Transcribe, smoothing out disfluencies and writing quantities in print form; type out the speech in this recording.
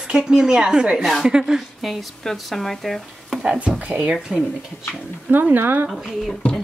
Kick me in the ass right now. Yeah, you spilled some right there. That's okay. You're cleaning the kitchen. No, I'm not. I'll pay you in